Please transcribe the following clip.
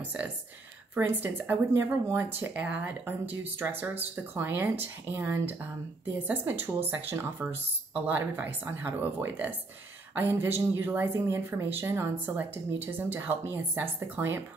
For instance, I would never want to add undue stressors to the client, and the assessment tool section offers a lot of advice on how to avoid this. I envision utilizing the information on selective mutism to help me assess the client.